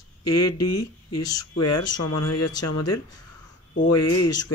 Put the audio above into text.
AD square সমান হয়ে যাচ্ছে আমাদের OA square.